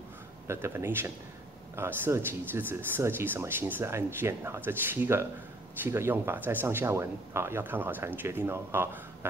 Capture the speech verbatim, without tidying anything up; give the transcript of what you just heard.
The definition，啊，涉及是指涉及什么刑事案件？哈，这七个七个用法在上下文啊，要看好才能决定哦。好。